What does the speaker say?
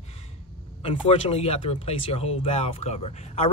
Unfortunately, you have to replace your whole valve cover. I